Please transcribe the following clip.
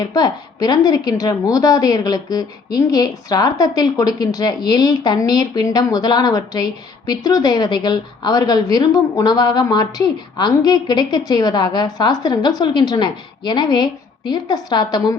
ஏற்ப பிறந்திருக்கின்ற மூதாதையர்களுக்கு இங்கே சிரார்த்தத்தில் கொடுக்கின்ற எள், தண்ணீர், பிண்டம் முதலானவற்றை பித்ரு தேவதைகள் அவர்கள் விரும்பும் உணவாக மாற்றி அங்கே கிடைக்கச் செய்வதாக சாஸ்திரங்கள் சொல்கின்றன. எனவே தீர்த்த சிராத்தமும்.